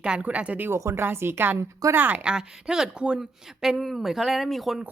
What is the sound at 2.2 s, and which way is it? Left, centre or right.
A woman's voice, centre.